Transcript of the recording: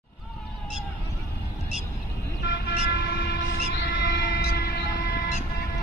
(no speech)